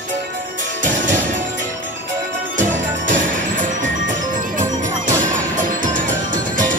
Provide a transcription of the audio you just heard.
(no speech)